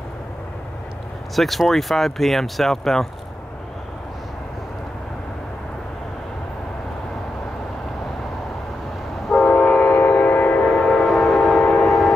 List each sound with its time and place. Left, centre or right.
1.3 s speech: centre
9.5 s train: left
10.7 s train: centre
11.1 s train: centre
11.5 s train: centre